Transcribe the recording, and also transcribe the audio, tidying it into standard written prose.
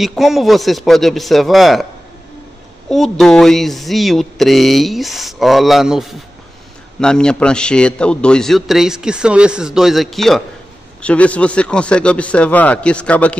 E como vocês podem observar, o 2 e o 3, ó, lá na minha prancheta, o 2 e o 3, que são esses dois aqui, ó. Deixa eu ver se você consegue observar que esse cabo aqui